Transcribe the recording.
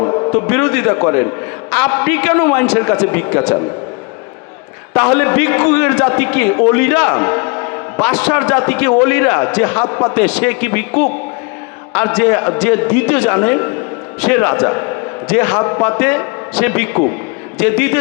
তো বিরোধিতা করেন, আপনি কেন মানুষের কাছে ভিক্ষা চান? তাহলে ভিক্ষুকের জাতি কি অলিরা? বাদশার জাতি কি অলিরা? যে হাত পাতে সে কি ভিক্ষুক? আর যে যে দিতে জানে সে রাজা, যে হাত পাতে সে ভিক্ষুক, যে দিতে।